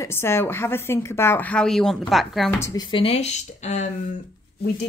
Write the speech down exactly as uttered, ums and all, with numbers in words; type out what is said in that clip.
So have a think about how you want the background to be finished. Um, we did.